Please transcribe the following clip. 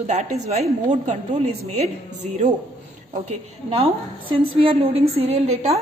That is why mode control is made 0. Okay, now since we are loading serial data,